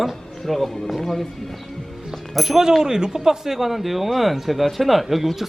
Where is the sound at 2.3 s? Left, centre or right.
Centre.